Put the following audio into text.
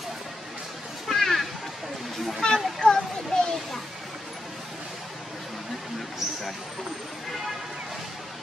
ប៉ាមកកូនដេក។